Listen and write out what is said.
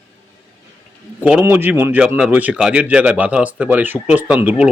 কর্মজীবন যে আপনার রয়েছে, কাজের জায়গায় বাধা আসতে পারে, শুক্রস্থান দুর্বল।